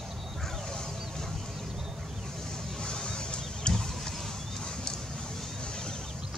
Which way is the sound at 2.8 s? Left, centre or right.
Centre.